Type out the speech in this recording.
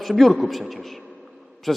Przy biurku przecież. Przez